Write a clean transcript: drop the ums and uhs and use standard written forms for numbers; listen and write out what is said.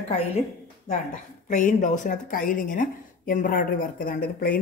കയ്യിൽ ഇതാണ്ട plain ബ്ലൗസിനകത്ത് കയ്യിലിങ്ങനെ embroidery work ഇതാണ്ട്. ഇത് പ്ലെയിൻ.